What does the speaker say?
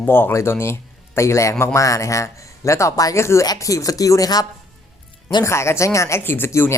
บอกเลยตัวนี้ตีแรงมากๆนะฮะ และต่อไปก็คือ Active Skill นะครับ เงื่อนไขการใช้งาน Active Skill เนี่ย